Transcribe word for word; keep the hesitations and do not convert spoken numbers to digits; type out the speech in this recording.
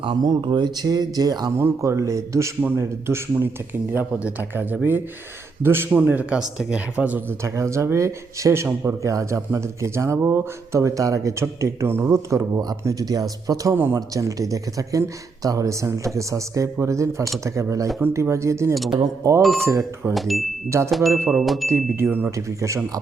আমল রয়েছে যে আমল করলে দুশ্মনের দুশ্মনী থেকে নিরাপদে থাকা যাবে, দুশ্মনের কাছ থেকে হেফাজতে থাকা যাবে, সে সম্পর্কে আজ আপনাদেরকে জানাবো। তবে তার আগে ছোট্ট একটু অনুরোধ করব, আপনি যদি আজ প্রথম আমার চ্যানেলটি দেখে থাকেন তাহলে চ্যানেলটিকে সাবস্ক্রাইব করে দিন, পাশে থাকা বেল আইকনটি বাজিয়ে দিন এবং এবং অল সিলেক্ট করে দিন, যাতে করে পরবর্তী ভিডিও নোটিফিকেশন।